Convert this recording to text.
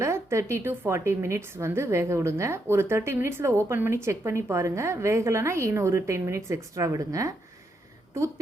30 to 40 minutes வந்து வேக விடுங்க. ஒரு 30 மினிட்ஸில் ஓப்பன் பண்ணி செக் பண்ணி பாருங்கள். வேகலைன்னா இன்னும் ஒரு 10 மினிட்ஸ் எக்ஸ்ட்ரா விடுங்க. டூத்.